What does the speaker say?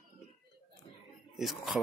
इसको।